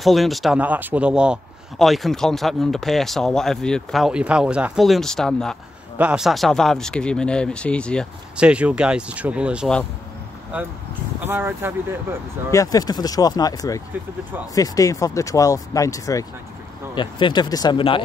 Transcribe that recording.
Fully understand that, that's with the law. Or you can contact me under PACE or whatever your powers are. I fully understand that. But that's how I've just give you my name, it's easier. Saves you guys the trouble as well. Am I right to have your date of birth? Is that right? Yeah, 15th of the 12th, 93. 5th of the 12th? 15th of the 12th, 93. 93. No Yeah, 15th of December, 93.